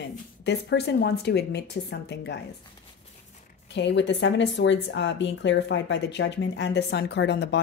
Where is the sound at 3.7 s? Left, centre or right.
Left.